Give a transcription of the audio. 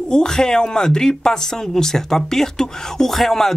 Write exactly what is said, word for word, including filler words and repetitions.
O Real Madrid passando um certo aperto, o Real Madrid.